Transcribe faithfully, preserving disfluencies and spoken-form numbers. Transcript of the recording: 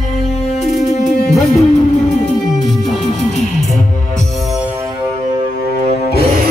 One, two.